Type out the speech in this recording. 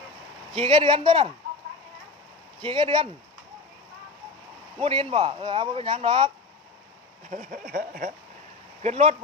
ขี้ไก่เดือนตัวนั้น ขี้ไก่เดือน งูดินบ่ เออ เอา บ่เป็นหยังดอก ขึ้นรถ